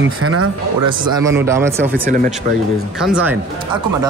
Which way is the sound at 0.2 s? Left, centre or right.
Right.